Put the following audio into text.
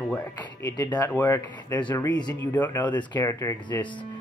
Work. It did not work. There's a reason you don't know this character exists.